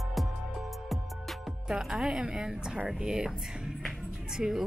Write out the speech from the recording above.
So I am in Target to